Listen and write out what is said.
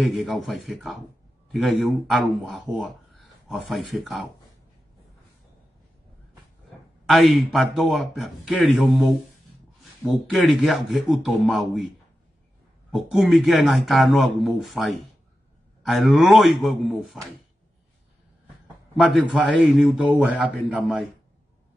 Ke kau whai whekau. Te kai ke alu mo hahoa o ha whai whekau. Ai patoa pea keri ho mou keri ke au ke uto maui. O kumi ke ngai tānoa ku mou whai. Ai loi koe ku mou whai. Mate ku whae ni uto ua he apenda mai.